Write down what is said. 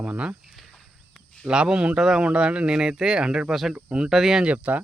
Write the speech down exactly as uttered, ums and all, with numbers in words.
అన్న. లాభం ఉంటుందా ఉండదా అంటే నేనైతే హండ్రెడ్ పర్సెంట్ ఉంటుంది అని చెప్తా.